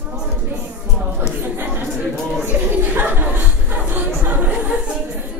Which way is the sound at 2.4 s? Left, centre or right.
Right.